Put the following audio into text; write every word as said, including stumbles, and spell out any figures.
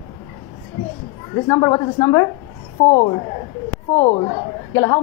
This number, what is this number? Four. Four. يلا how.